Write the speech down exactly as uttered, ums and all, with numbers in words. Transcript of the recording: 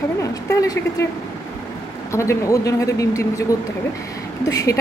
খাবে না, তাহলে সেক্ষেত্রে আমার জন্য, ওর জন্য হয়তো ডিম টিম কিছু করতে হবে, কিন্তু সেটা।